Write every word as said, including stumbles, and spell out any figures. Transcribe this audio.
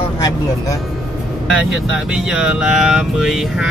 hai mươi nghìn thôi. À, hiện tại bây giờ là mười hai.